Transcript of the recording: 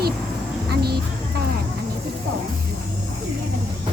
อันนี้8อันนี้12